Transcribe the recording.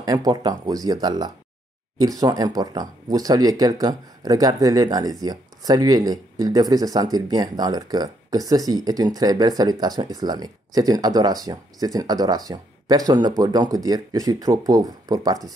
Importants aux yeux d'Allah. Ils sont importants. Vous saluez quelqu'un, regardez-les dans les yeux. Saluez-les, ils devraient se sentir bien dans leur cœur. Que ceci est une très belle salutation islamique. C'est une adoration, c'est une adoration. Personne ne peut donc dire « je suis trop pauvre pour participer ».